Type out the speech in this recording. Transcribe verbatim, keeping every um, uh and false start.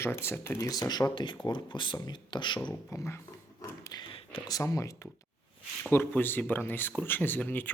Тоді зажатий корпусом та шурупами. Так само і тут. Корпус зібраний скручений, зверніть.